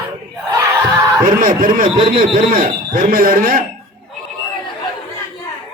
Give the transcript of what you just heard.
பொறுமை பொறுமை பொறுமை பொறுமை பொறுமை விளையாடுங்க.